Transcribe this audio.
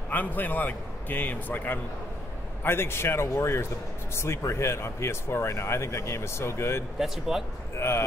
I'm playing a lot of games. Like I think Shadow Warrior is the sleeper hit on PS4 right now. I think that game is so good. That's your plug?